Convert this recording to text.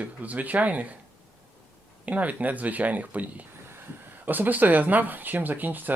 Звичайних і навіть надзвичайних подій. Особисто я знав, чим закінчиться.